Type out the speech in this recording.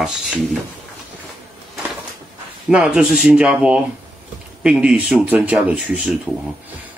87例。那这是新加坡病例数增加的趋势图哈。